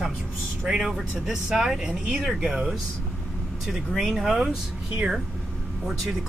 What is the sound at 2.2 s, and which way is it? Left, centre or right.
Speech, centre.